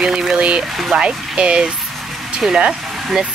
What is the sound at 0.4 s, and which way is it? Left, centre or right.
Speech, right.